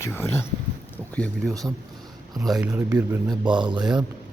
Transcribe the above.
Ki böyle okuyabiliyorsam rayları birbirine bağlayan.